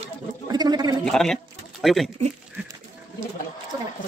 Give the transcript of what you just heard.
ये खाना नहीं है। अरे नहीं।